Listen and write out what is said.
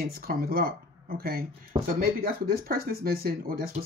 Karmic law. Okay, so maybe that's what this person is missing, or that's what